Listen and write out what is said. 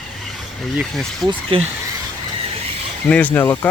Їхні спуски. Нижня локація.